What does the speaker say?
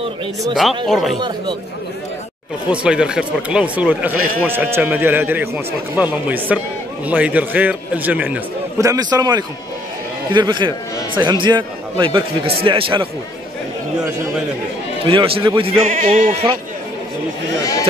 47. الخوص الله يدير خير تبارك الله. ونسولوا هاد الأخ الاخوان شحال الثمن ديال هذه الاخوان تبارك الله، اللهم يسر، الله يدير خير لجميع الناس. ود عمي السلام عليكم، كي داير بخير؟ صحيح مزيان، الله يبارك فيك. السلعة شحال أخويا؟ 28 بغينا. 28 اللي بغيتي فيها، والاخرى؟